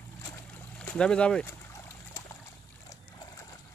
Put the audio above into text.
যাবে যাবে।